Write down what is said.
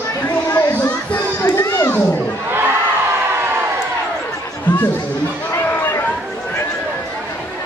Succes, ladies.